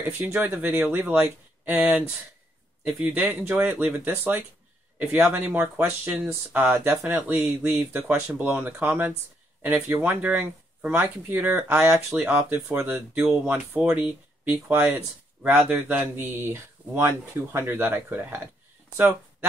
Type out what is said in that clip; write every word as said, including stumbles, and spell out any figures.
If you enjoyed the video, leave a like, and if you didn't enjoy it, leave a dislike. If you have any more questions, uh, definitely leave the question below in the comments. And if you're wondering, for my computer, I actually opted for the dual one forty Be Quiets rather than the one two hundred that I could have had. So that